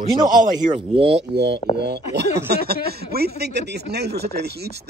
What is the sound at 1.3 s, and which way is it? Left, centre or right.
Speech, right.